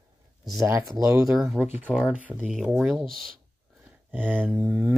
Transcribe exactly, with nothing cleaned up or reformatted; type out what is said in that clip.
Zach Lowther, rookie card for the Orioles. And